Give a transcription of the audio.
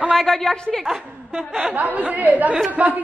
Oh my god, you actually get... That was it. That's the fucking